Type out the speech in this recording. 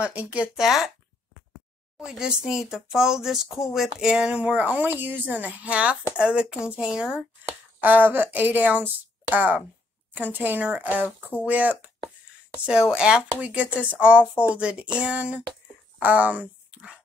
Let me get that. We just need to fold this Cool Whip in. We're only using half of a container of an 8-ounce container of Cool Whip. So after we get this all folded in,